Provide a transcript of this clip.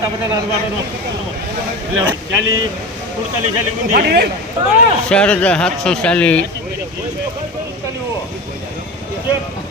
40, 45, 40 ઊંધી. 4740.